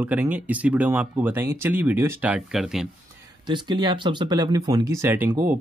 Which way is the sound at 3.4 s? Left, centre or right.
Centre.